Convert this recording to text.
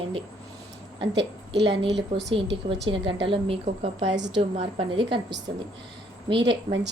అంతే. ఇలా నీళ్లు పోసి ఇంటికి వచ్చిన గంటలో మీకు ఒక పాజిటివ్ మార్పు అనేది కనిపిస్తుంది. మీరే మంచి.